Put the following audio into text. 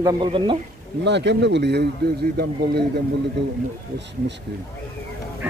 দাম বলবেন না? না, কেমনে বলি, এই যে দাম বললে এই দাম বললে তো মুশকিল।